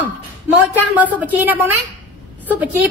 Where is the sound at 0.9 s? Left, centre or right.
Centre.